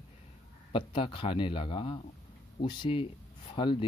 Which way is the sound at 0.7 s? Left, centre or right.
Left.